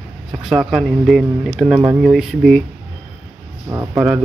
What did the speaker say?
Saksakan, and then ito naman USB para.